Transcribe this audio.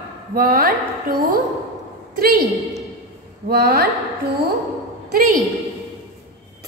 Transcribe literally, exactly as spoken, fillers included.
One two three, one two three.